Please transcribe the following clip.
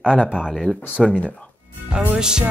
à la parallèle sol mineur.